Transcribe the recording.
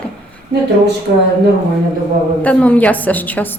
Не трошки, а нормально додали. Та ну, м'ясо ж часто.